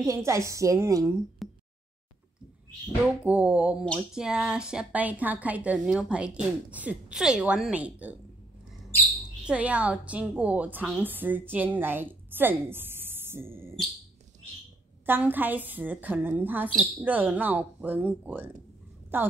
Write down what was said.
天在咸宁。如果某家瞎掰他开的牛排店是最完美的，这要经过长时间来证实。刚开始可能它是热闹滚滚，到。